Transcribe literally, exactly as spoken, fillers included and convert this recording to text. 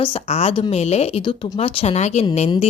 ಆದಮೇಲೆ ಇದು ತುಂಬ ಚೆನ್ನಾಗಿ ನೆಂದಿ.